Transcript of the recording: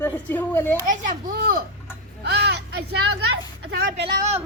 કેવું લે? એ શંભુ, આ અચ્છા વગર અથવા પેલા.